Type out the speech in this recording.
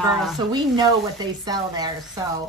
So we know what they sell there. So.